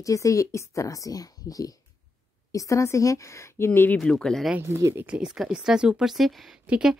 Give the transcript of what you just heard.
जैसे ये इस तरह से है, ये इस तरह से है, ये navy blue colour है, ये देख लें इसका इस तरह से ऊपर से, ठीक है।